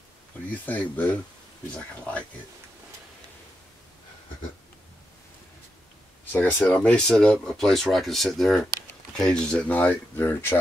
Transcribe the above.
What do you think, Boo? He's like, I like it. So like I said, I may set up a place where I can sit their cages at night, their chow.